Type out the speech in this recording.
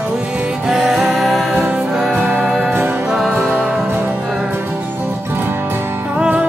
We ever lovers?